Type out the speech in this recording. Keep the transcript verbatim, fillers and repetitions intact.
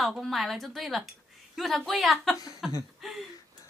老公买了就对了，因为它贵呀。